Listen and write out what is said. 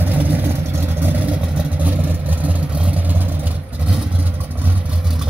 (no speech)